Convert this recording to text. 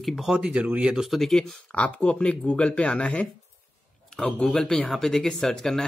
कि बहुत ही ज़रूरी है दोस्तों। देखिए आपको अपने गूगल पे आना है और गूगल पे यहाँ पे देखिए सर्च करना।